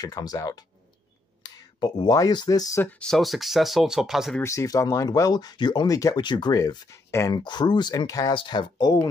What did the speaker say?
Comes out. But why is this so successful and so positively received online? Well, you only get what you give, and crews and cast have owned.